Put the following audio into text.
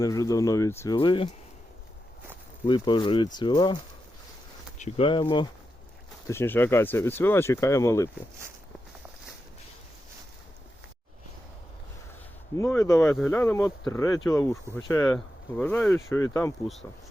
Вже давно відцвіли. Липа вже відцвіла. Чекаємо. Точніше, акація відцвіла, чекаємо липу. Ну і давайте глянемо третю ловушку, хоча я вважаю, що і там пусто.